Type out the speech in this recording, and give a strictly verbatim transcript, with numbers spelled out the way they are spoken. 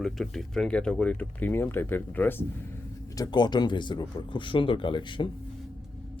একটু different category, একটু premium টাইপের ড্রেস। এটা কটন ভেসের উপর, খুব সুন্দর কালেকশন।